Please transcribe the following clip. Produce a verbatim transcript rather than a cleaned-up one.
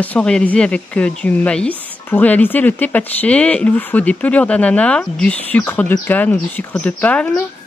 Sont réalisés avec du maïs. Pour réaliser le tepache, il vous faut des pelures d'ananas, du sucre de canne ou du sucre de palme,